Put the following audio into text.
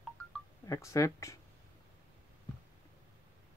Accept.